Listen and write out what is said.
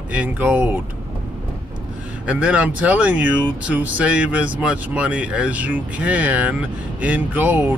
In gold. And then I'm telling you to save as much money as you can in gold.